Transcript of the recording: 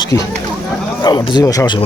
কি আমার তো জীবন সাহস।